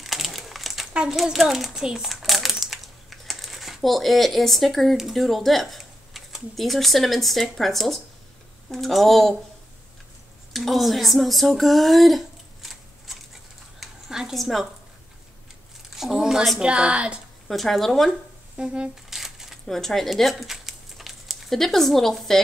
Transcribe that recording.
I'm just going to taste those. Well, it is Snickerdoodle dip. These are cinnamon stick pretzels. Oh. Oh, they smell so good. I can smell. Oh my God. You want to try a little one? Mm-hmm. You want to try it in a dip? The dip is a little thick.